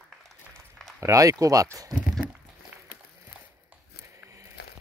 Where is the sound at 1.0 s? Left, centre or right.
Right.